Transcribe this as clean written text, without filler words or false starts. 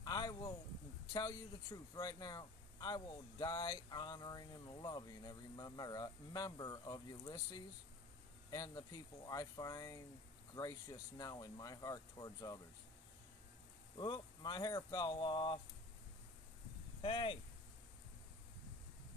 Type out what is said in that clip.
I will tell you the truth right now. I will die honoring and loving every member of Ulysses and the people I find gracious now in my heart towards others. Oh, my hair fell off. Hey.